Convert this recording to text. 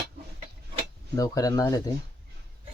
दवाखान्यात आले ते.